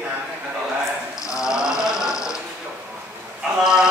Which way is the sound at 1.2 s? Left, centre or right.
Centre.